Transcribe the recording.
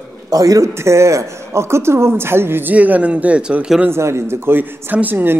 이럴 때 겉으로 보면 잘 유지해 가는데 저 결혼 생활이 이제 거의 30년.